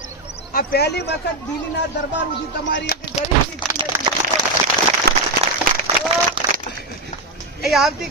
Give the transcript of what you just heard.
આ પહેલી વખત દિલ્હીના દરબાર સુધી તમારી એક ગરીબ દીકરીને તો એ આવતી.